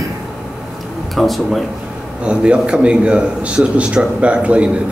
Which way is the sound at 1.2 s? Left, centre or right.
Centre.